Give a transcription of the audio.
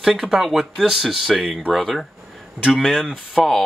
Think about what this is saying, brother. Do men fall?